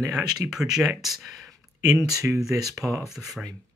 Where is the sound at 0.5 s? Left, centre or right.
Centre.